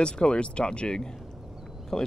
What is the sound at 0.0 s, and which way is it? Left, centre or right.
Speech, left.